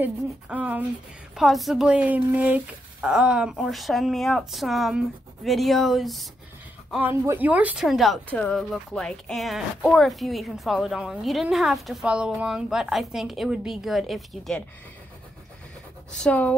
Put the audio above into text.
Possibly make or send me out some videos on what yours turned out to look like, and or if you even followed along. You didn't have to follow along, but I think it would be good if you did. So.